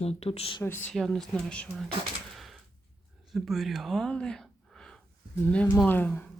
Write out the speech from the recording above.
Тут щось, я не знаю, що вони тут зберігали. Не маю.